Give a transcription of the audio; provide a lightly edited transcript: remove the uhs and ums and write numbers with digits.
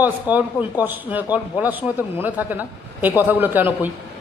বলার সময় তোর মনে থাকে না এই কথাগুলো কেন কই?